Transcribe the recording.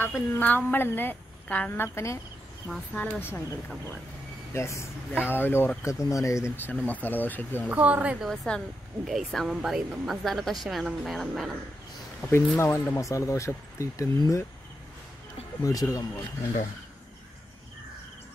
അപ്പം നമ്മളിന്ന് കണ്ണപ്പന് മസാല ദോശ വാങ്ങി കൊടുക്കാൻ പോവാണ്. യെസ്, രാവിലെ ഉറക്കത്തുനിന്ന് അവൻ എഴുതിച്ചാണ് മസാല ദോശയ്ക്ക് ഞങ്ങൾ കുറേ ദിവസം ഗൈസ് അവൻ പറയുന്നു മസാല ദോശ വേണം വേണം വേണം. അപ്പോൾ ഇന്ന് അവന്റെ മസാല ദോശ തീറ്റ ഇന്ന് മേടിച്ചെടുക്കാൻ പോവാണ്. എന്തോ.